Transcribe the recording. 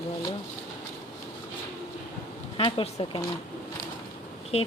বলো, হ্যাঁ করছো কেন? খেয়ে।